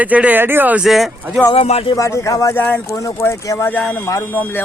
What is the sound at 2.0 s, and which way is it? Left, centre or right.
Speech, left.